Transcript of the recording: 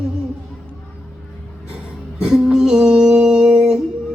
ท่านี้